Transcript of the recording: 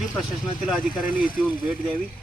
प्रशासनातील अधिकाऱ्यांनी इथे येऊन भेट द्यावी.